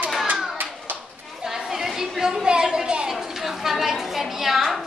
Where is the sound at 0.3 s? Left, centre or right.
Right.